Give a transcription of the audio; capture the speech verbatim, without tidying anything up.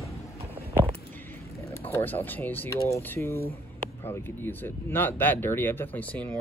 And of course, I'll change the oil too. Probably could use it. Not that dirty. I've definitely seen more.